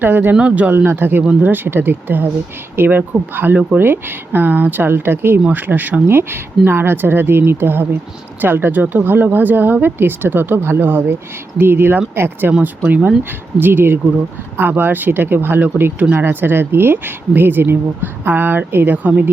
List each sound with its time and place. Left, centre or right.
0.0 s speech: right
0.3 s speech: right
0.9 s speech: right
12.6 s speech: right